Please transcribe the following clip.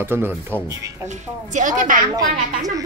真的很痛。很痛。 Chị ơi, cái bà hôm qua là 8 năm.